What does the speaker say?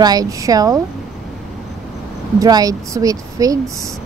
Dried shell, dried sweet figs.